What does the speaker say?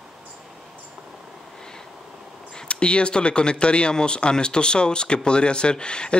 Y esto le conectaríamos a nuestro source, que podría ser el